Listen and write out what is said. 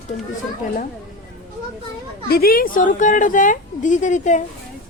29 रुपयाला. दीदी, स्वरूप काय रडत आहे? दीदी तरी ते.